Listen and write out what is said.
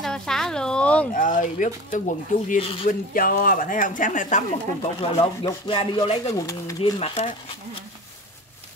Xá luôn. Ơi biết cái quần chú riêng Vinh cho bà thấy không, sáng nay tắm một quần cột rồi lột dục ra đi vô lấy cái quần riêng mặc á.